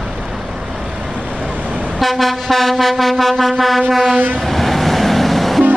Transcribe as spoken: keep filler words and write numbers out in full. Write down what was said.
(no speech)